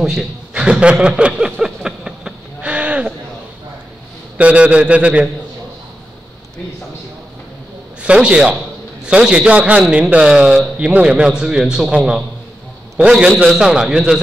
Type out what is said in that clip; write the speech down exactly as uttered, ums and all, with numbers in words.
写。对对对，在这边。可以手写。手写哦，手写就要看您的萤幕有没有支援触控哦。不过原则上啦，原则上。